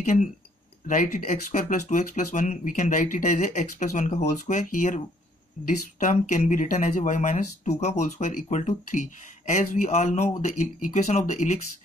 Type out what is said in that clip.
Can write it x square plus 2x plus 1, we can write it as a x plus 1 ka whole square. Here this term can be written as a y minus 2 ka whole square equal to 3. As we all know, the equation of the ellipse.